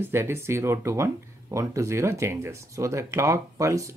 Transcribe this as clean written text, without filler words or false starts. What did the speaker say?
That is 0 to 1, 1 to 0 changes. So the clock pulse